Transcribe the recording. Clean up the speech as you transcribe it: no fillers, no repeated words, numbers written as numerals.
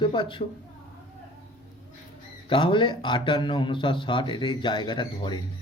পারছো? তাহলে 58, 59, 60 এটা এই জায়গাটা ধরেনি।